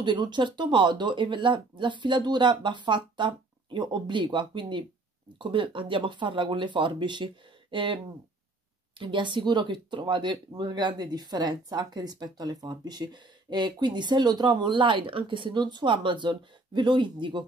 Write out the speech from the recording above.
In un certo modo e l'affilatura va fatta obliqua, quindi come andiamo a farla con le forbici. Vi assicuro che trovate una grande differenza anche rispetto alle forbici. Quindi se lo trovo online, anche se non su Amazon, ve lo indico.